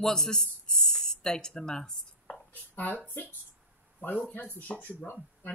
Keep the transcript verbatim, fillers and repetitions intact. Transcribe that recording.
What's the state of the mast? Uh, fixed. By all accounts, the ship should run. And